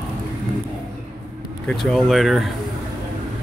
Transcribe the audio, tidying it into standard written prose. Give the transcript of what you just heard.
Catch y'all later.